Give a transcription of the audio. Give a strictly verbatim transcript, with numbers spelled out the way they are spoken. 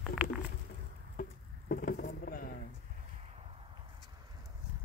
برم.